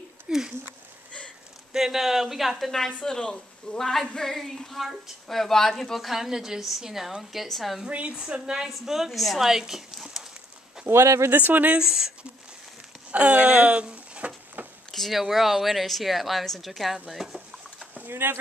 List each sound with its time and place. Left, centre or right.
0.3 s a sound: right
1.7 s speech: centre
2.7 s speech: centre
3.8 s a woman's voice: centre
8.3 s a woman's voice: right
8.6 s speech: centre
10.9 s speech: right
11.4 s speech: right
11.8 s speech: centre
13.1 s speech: right
14.9 s a sound: centre
15.1 s a woman's voice: centre
17.1 s a sound: centre
18.1 s speech: right